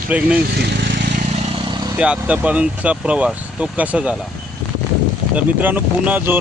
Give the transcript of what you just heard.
Pregnancy ते आत्तापर्यंतचा प्रवास तो कसा झाला? तर मित्रांनो, पुन्हा जोर.